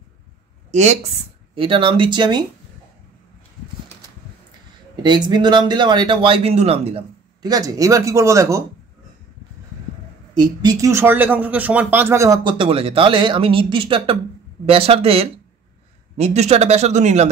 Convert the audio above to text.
X, এটা নাম দিচ্ছি আমি, এটা এক্স বিন্দু নাম দিলাম আর এটা ওয়াই বিন্দু নাম দিলাম, ঠিক আছে। এইবার কি করবো দেখো, এই পি কিউ সরলরেখাংশকে সমান 5 ভাগে ভাগ করতে বলেছে, তাহলে আমি নির্দিষ্ট একটা ব্যাসার্ধ নিয়ে নিলাম।